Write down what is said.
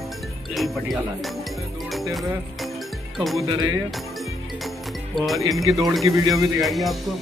ये भी पटियाला है। दौड़ते हुए कबूतर है ये, और इनकी दौड़ की वीडियो भी दिखाएंगे आपको।